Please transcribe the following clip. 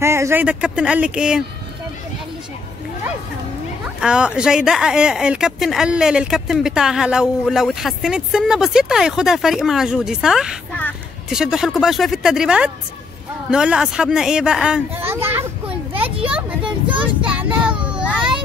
ها جايده، الكابتن قال لك إيه؟ الكابتن قال لي شطوره وسمورة. آه جايده، الكابتن قال للكابتن بتاعها لو اتحسنت سنة بسيطة هياخدها فريق مع جودي، صح؟ صح. تشدوا حيلكم بقى شوية في التدريبات. نقول لاصحابنا إيه بقى؟ لو عجبكم الفيديو ما تنسوش تعملوا like.